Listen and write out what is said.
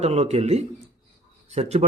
బటన్లోకి వెళ్ళి సెర్చ్.